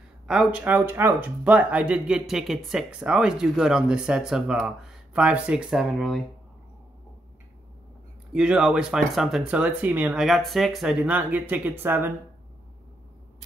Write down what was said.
Ouch, ouch, ouch. But I did get ticket 6. I always do good on the sets of 5, 6, 7, really. Usually I always find something. So let's see, man. I got 6. I did not get ticket 7.